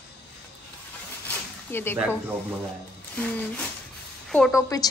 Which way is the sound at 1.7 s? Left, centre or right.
Centre.